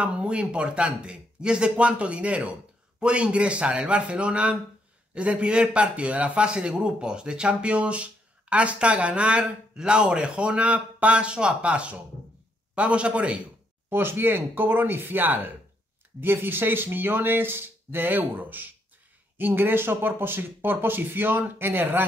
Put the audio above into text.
Muy importante, y es de cuánto dinero puede ingresar el Barcelona desde el primer partido de la fase de grupos de Champions hasta ganar la orejona paso a paso. Vamos a por ello. Pues bien, cobro inicial, 16 millones de euros. Ingreso por posición en el